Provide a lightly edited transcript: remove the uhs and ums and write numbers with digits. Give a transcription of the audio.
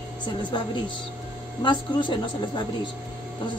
Se les va a abrir. Más cruce no se les va a abrir. Entonces